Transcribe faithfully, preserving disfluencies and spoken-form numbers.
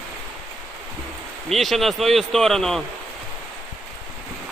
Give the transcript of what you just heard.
Міша, на свою сторону.